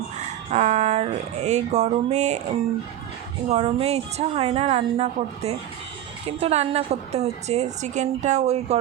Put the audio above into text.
আর এই গরমে গরমে ইচ্ছা হয় না রান্না করতে, কিন্তু রান্না করতে হচ্ছে। চিকেনটা ওই।